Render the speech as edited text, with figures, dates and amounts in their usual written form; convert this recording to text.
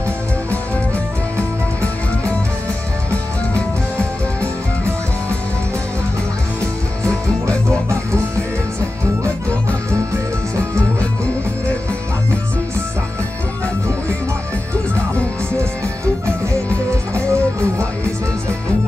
Se kuulee tuolta tunnen, se kuulee tuolta tunnen, se kuulee tunnen latuksissa. Tunnen tuimat tuiskahukses, tunnen helteestä heluvaisen, se.